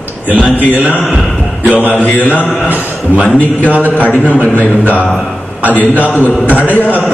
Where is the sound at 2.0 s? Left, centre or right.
Left.